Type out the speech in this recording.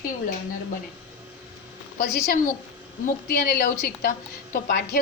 Learner બને. પછી છે મુક્તિ અને લવચિકતા. તો પાઠ્ય.